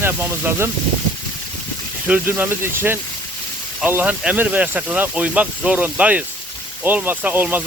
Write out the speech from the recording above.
Ne yapmamız lazım? Sürdürmemiz için Allah'ın emir ve yasaklarına uymak zorundayız. Olmazsa olmaz.